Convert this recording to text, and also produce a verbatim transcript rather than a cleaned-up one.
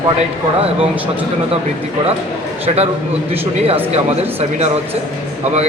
হেপাটাইট করা এবং সচেতনতা বৃদ্ধি করা, সেটার উদ্দেশ্য নিয়ে আজকে আমাদের সেমিনার হচ্ছে। এবং।